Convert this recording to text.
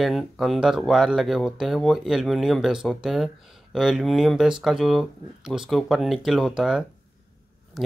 अंदर वायर लगे होते हैं वो एल्यूमिनियम बेस होते हैं। एल्यूमिनियम बेस का जो उसके ऊपर निकल होता है।